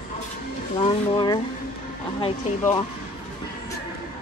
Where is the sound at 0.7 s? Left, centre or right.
Centre.